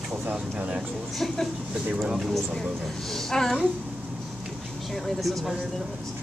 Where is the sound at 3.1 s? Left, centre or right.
Centre.